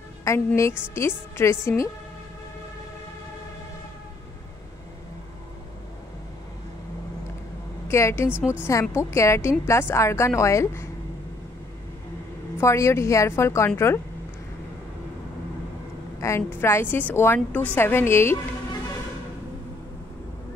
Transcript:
And next is Tresemme Keratin Smooth Shampoo, Keratin plus Argan Oil for your hair fall control, and price is 1278.